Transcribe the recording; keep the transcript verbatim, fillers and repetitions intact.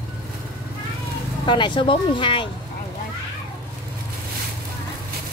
Con này số bốn mươi hai.